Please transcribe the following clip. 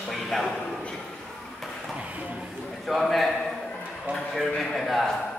Pwe I lao. Soh me, komw chairman de ka.